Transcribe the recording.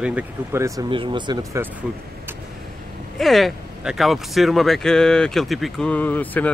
Ainda que aquilo pareça mesmo uma cena de fast food. É, acaba por ser uma beca, aquele típico cena.